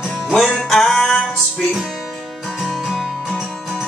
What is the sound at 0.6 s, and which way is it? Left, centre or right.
Music, centre.